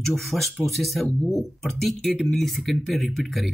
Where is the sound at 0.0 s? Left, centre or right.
Centre.